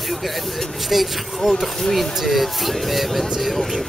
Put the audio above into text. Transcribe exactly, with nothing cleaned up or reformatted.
Natuurlijk een, een steeds groter groeiend team met Option.